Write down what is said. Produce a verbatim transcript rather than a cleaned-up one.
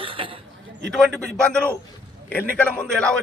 ఇటువంటి ఇబ్బందులు ఎన్నికల ముందు ఎలా.